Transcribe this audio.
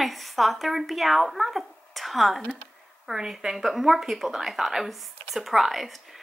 I thought there would be out. Not a ton or anything, but more people than I thought. I was surprised.